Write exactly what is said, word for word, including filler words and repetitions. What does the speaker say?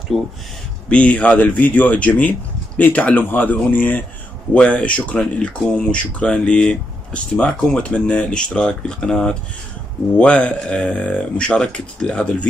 بهذا الفيديو الجميل لتعلم هذه الأغنية، وشكرا لكم وشكرا لاستماعكم، وأتمنى الاشتراك بالقناة ومشاركة هذا الفيديو.